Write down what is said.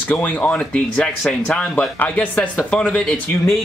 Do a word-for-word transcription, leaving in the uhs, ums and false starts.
Going on at the exact same time, but I guess that's the fun of it. It's unique.